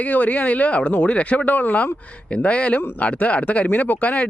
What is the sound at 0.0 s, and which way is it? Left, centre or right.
Speech, left.